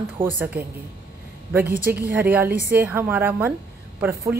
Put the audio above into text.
हो सकेंगे। बगीचे की हरियाली से हमारा मन प्रफुल्लित।